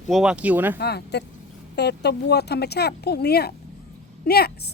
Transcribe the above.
วัววากิวนะ ค่ะแต่วัวธรรมชาติพวกเนี้ยเนี่ย